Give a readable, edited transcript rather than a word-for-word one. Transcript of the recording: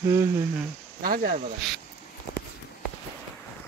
कहाँ जाए वाला है?